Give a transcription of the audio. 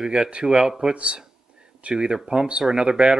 We've got two outputs to either pumps or another battery.